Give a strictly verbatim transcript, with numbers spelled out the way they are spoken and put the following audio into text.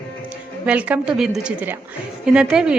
Welcome to Bindu Chithira. ഇന്നത്തെ.